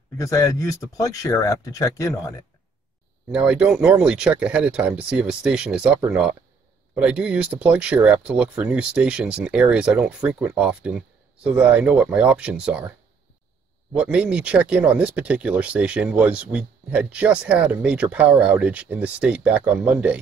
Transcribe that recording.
because I had used the PlugShare app to check in on it. Now, I don't normally check ahead of time to see if a station is up or not, but I do use the PlugShare app to look for new stations in areas I don't frequent often so that I know what my options are. What made me check in on this particular station was we had just had a major power outage in the state back on Monday.